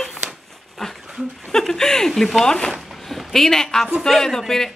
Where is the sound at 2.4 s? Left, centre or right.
Left.